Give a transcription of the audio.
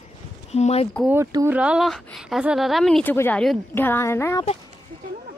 My God to रहा, ऐसा लग रहा है मैं नीचे को जा रही हूँ, ढलान है ना यहाँ पे।